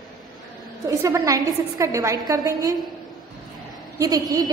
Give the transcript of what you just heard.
तो इसे अपन 96 का डिवाइड कर देंगे। ये देखिए।